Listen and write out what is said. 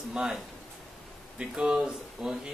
Mind, because when he